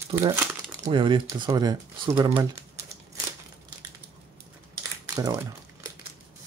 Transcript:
Voy a abrir este sobre súper mal. Pero bueno.